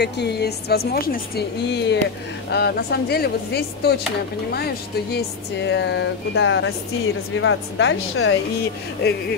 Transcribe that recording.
Какие есть возможности. И на самом деле вот здесь точно я понимаю, что есть куда расти и развиваться дальше. И